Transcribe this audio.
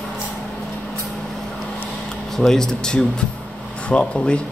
Place the tube properly.